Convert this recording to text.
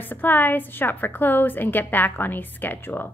Supplies, shop for clothes, and get back on a schedule.